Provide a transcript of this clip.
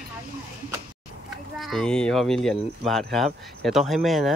นี่พ่อมีเหรียญบาทครับเดี๋ยวต้องให้แม่นะ